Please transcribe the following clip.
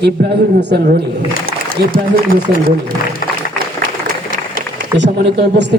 ইব্রাহিম হোসেন রনি, ইব্রাহিম হোসেন রনি। সম্মানিত উপস্থিতি।